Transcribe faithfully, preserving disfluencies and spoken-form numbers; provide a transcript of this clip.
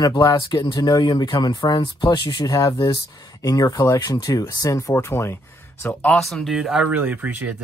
A blast getting to know you and becoming friends. Plus, you should have this in your collection too. Sin four twenty. So awesome, dude. I really appreciate this.